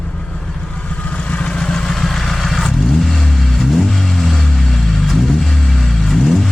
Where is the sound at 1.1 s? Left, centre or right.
Left.